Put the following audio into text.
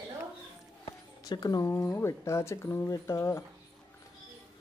चिकनू बेटा, चिकनू बेटा।